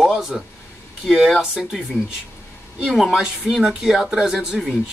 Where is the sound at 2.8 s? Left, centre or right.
Centre.